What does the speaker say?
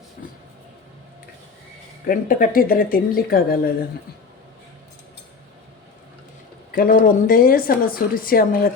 ಗಂಟು ಕಟ್ಟಿದರೆ ತಿನ್ನಲಿಕ್ಕಾಗಲ್ಲ ಅದನ್ನು. ಕೆಲವರು ಒಂದೇ ಸಲ ಸುರಿಸಿ ಆಮೇಲೆ.